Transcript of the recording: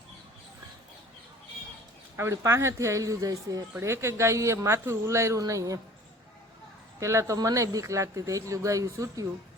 આપણી પાસેથી હાલ્યું જાય છે, પણ એક એક ગાયું એ માથું ઉલાર્યું નહીં એમ. પહેલાં તો મને બીક લાગતી હતી, એટલું ગાયું છૂટ્યું.